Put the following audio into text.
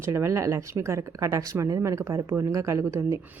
వల్ల లక్ష్మీ కటాక్షం అనేది మనకు పరిపూర్ణంగా కలుగుతుంది.